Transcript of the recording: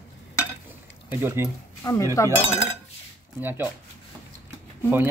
ဟဲယိၤထံ, ညါကၠီ, ဖီည